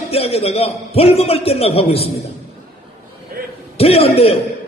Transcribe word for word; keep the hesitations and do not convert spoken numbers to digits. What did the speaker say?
대학에다가 벌금을 떼려고 하고 있습니다. 돼요, 안 돼요?